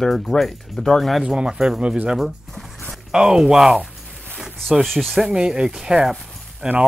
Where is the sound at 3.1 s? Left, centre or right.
Centre.